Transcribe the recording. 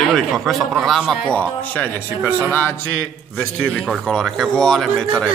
Lui con questo programma può scegliersi i personaggi, vestirli col colore che vuole, mettere.